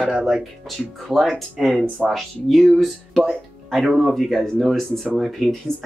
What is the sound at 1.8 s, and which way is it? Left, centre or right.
Speech, right.